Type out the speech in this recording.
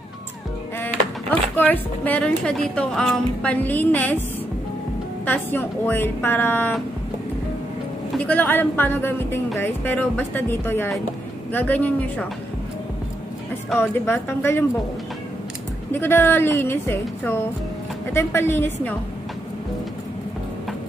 And of course, meron siya dito panlinis, tas yung oil para, hindi ko lang alam paano gamitin guys, pero basta dito yan. Gaganyan nyo siya. As, oh, diba? Tanggal yung buko. Hindi ko na linis eh. So, ito yung panlinis nyo.